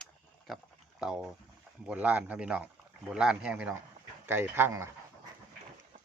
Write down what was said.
กับเตาโบราณครับพี่น้องโบราณแห้งพี่น้องไก่พังล่ะ